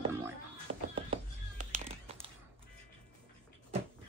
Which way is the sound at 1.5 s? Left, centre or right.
Right.